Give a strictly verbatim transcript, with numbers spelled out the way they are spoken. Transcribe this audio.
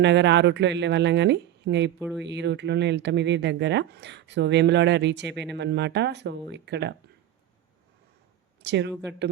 నగర్ ఆ రూట్లో వెళ్ళే వాళ్ళం, కానీ ఇంకా ఇప్పుడు ఈ రూట్లోనే వెళ్తాం, ఇది దగ్గర. సో వేములవాడ రీచ్ అయిపోయినాం అనమాట. సో ఇక్కడ చెరువు కట్టు.